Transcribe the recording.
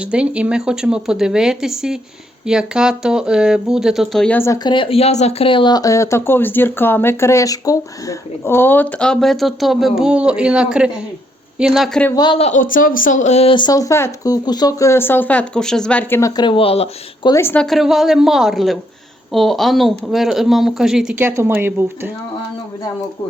Тиждень, і ми хочемо подивитися, яка то буде то. Я закрила тако з дірками кришку, от, аби то би було, і накривала оце салфетку, кусок салфетку ще зверху накривала. Колись накривали марлев. О, а ну, ви, мамо, кажіть, яке то має бути? Ну, а ну будемо.